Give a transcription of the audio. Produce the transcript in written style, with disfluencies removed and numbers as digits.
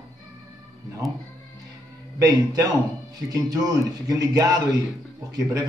Não? Bem, então, fiquem tuned, fiquem ligados aí, porque breve.